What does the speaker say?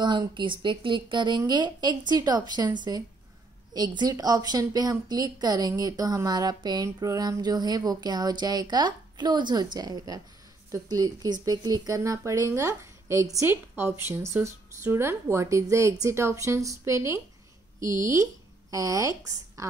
तो हम किस पे क्लिक करेंगे? एग्जिट ऑप्शन से। एग्जिट ऑप्शन पे हम क्लिक करेंगे तो हमारा पेंट प्रोग्राम जो है वो क्या हो जाएगा? क्लोज हो जाएगा। तो किस पे क्लिक करना पड़ेगा? Exit option. So student, what is the exit option spelling? EXIT।